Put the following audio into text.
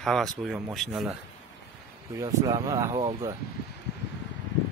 Havas bo'lgan mashinalar. Ko'ryapsizlarmi ahvolda?